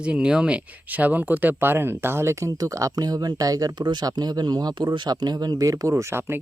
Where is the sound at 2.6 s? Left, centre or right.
Right.